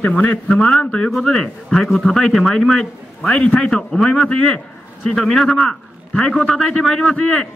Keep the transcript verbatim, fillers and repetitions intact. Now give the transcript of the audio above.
てもね、つまらんということで太鼓を叩いてまいりまい、まいりたいと思いますゆえ、チート皆様、太鼓を叩いてまいりますゆえ。